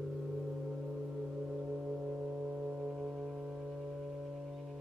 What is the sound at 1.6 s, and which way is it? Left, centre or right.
Foghorn, centre.